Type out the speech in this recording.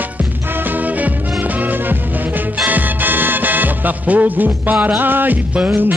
Botafogo paraibano.